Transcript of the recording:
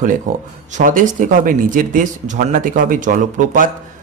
লেখো। স্বদেশ থেকে হবে নিজের দেশ, ঝর্ণা থেকে হবে জলপ্রপাত।